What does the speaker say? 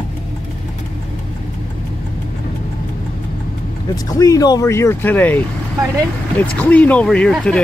It's clean over here today. Pardon? It's clean over here today.